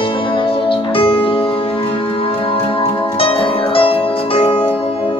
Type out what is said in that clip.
Just leave a message after the beep. Hey, it's me.